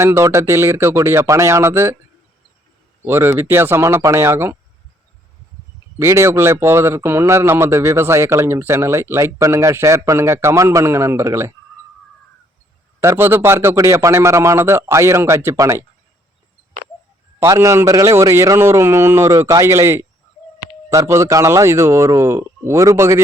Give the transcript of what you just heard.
தோட்டத்தில் இருக்கக்கூடிய பனையானது ஒரு வித்தியாசமான பனையாகும். வீடியோக்குள்ளே போவதற்கு முன்னர் நமது விவசாய களஞ்சியம் சேனலை லைக் பண்ணுங்கள், ஷேர் பண்ணுங்கள், கமெண்ட் பண்ணுங்கள் நண்பர்களே. தற்போது பார்க்கக்கூடிய பனை மரமானது 1000 காட்சி பனை. பாருங்கள் நண்பர்களே, ஒரு 200-300 காய்களை தற்போது காணலாம். இது ஒரு பகுதி.